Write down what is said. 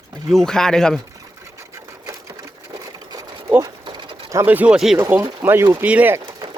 ยูคาเลยครับ โอ้ ทำไปทั่วที่แล้วผมมาอยู่ปีแรก